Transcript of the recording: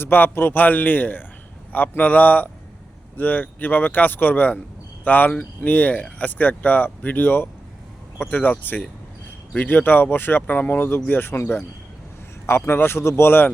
বা প্রোফাইল নিয়ে আপনারা যে কিভাবে কাজ করবেন তা নিয়ে আজকে একটা ভিডিও করতে যাচ্ছি। ভিডিওটা অবশ্যই আপনারা মনোযোগ দিয়ে শুনবেন। আপনারা শুধু বলেন।